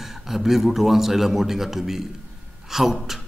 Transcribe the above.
I believe Ruto wants Raila Odinga to be out.